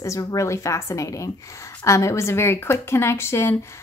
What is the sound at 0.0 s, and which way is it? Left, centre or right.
Speech, left.